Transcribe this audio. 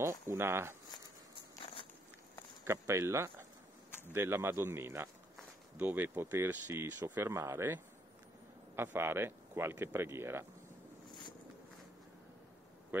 Una cappella della Madonnina dove potersi soffermare a fare qualche preghiera.